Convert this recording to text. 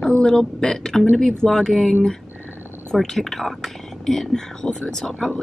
A little bit. I'm gonna be vlogging for TikTok in Whole Foods, so I'll probably